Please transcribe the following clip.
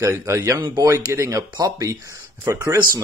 A young boy getting a puppy for Christmas.